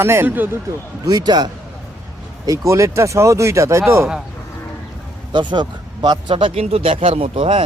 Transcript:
জানেন? দুটো দুটো। দুইটা, এই কোলেরটা সহ দুইটা, তাই তো? হ্যাঁ। দর্শক, বাচ্চাটা কিন্তু দেখার মতো, হ্যাঁ।